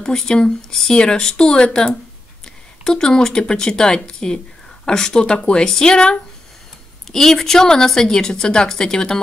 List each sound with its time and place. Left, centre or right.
0.0 s a woman's voice: centre